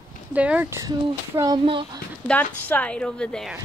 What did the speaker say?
There are two from that side over there.